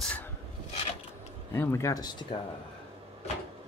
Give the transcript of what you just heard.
And we got a sticker.